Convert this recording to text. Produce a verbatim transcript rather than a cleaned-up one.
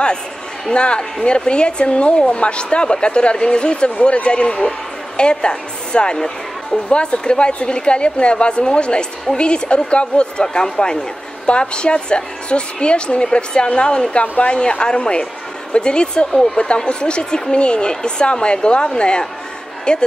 Вас на мероприятие нового масштаба, которое организуется в городе Оренбург. Это саммит. У вас открывается великолепная возможность увидеть руководство компании, пообщаться с успешными профессионалами компании «Армель», поделиться опытом, услышать их мнение и, самое главное, это